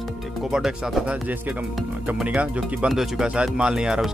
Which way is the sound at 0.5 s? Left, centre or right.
Centre.